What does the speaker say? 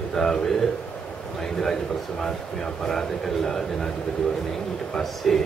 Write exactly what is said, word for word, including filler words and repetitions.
මහින්ද රාජපක්ෂ මහත්මයා පරාද කළා ජනාධිපතිවරණයෙන්. ඊට පස්සේ.